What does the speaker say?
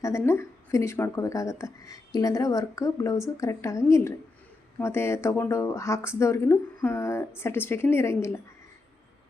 ಅದನ್ನು ಫಿನಿಶ್ ಮಾಡ್ಕೋಬೇಕಾಗತ್ತೆ. ಇಲ್ಲಾಂದ್ರೆ work blouse correct ಆಗಂಗಿಲ್ಲ ರೀ. ಮತ್ತು ತೊಗೊಂಡು ಹಾಕ್ಸ್ದವ್ರಿಗೂ ಸ್ಯಾಟಿಸ್ಫ್ಯಾಕ್ಷನ್ ಇರೋಂಗಿಲ್ಲ.